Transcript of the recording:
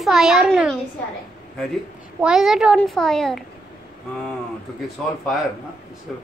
Fire now. है जी? Why is it on fire? हाँ, तो it's all fire ना। इससे।